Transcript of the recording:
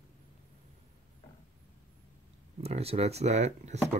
All right, so that's that. That's what